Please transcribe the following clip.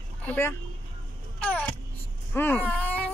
要不要？嗯。